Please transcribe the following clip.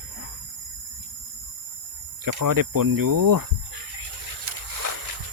ก็พอได้ปนอยู่